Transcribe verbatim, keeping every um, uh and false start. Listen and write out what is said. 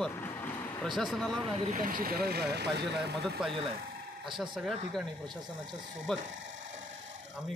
प्रशासनाला नागरिकांची गरज आहे, पाहिजे आहे, मदत पाहिजे आहे, अशा सगळ्या ठिकाणी प्रशासनाच्या सोबत आम्ही.